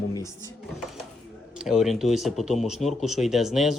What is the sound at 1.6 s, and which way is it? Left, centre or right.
Speech, centre.